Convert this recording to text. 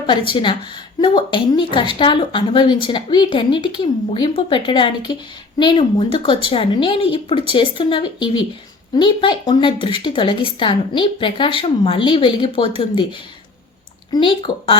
పరిచిన, నువ్వు ఎన్ని కష్టాలు అనుభవించినా వీటన్నిటికీ ముగింపు పెట్టడానికి నేను ముందుకొచ్చాను. నేను ఇప్పుడు చేస్తున్నవి ఇవి. నీపై ఉన్న దృష్టి తొలగిస్తాను. నీ ప్రకాశం మళ్ళీ వెలిగిపోతుంది. నీకు.